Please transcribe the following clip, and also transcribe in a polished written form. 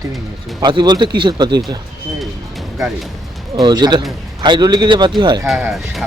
ভেঙেছে। পাতি বলতে কিসের পাতি এটা? ওই গাড়ি। ও, যেটা হাইড্রোলিকের যে পাতি হয়? হ্যাঁ।